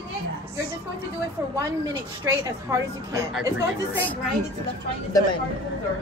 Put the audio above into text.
You're just going to do it for 1 minute straight as hard as you can. It's going to say grind it to the finest The particles or